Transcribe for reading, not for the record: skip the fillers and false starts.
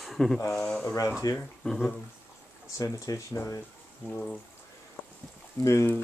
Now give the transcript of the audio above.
Around here. Sanitation of it will.